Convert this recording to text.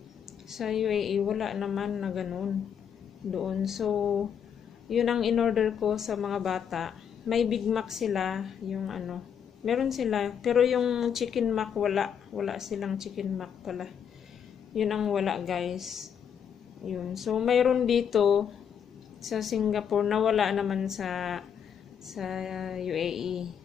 Sa UAE, wala naman na ganun doon. So, yun ang in-order ko sa mga bata. May Big Mac sila, yung ano, meron sila. Pero yung Chicken Mac, wala. Wala silang Chicken Mac pala. Yun ang wala, guys. Yun. So, mayroon dito sa Singapore na wala naman sa UAE.